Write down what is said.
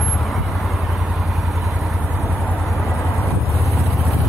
(no speech)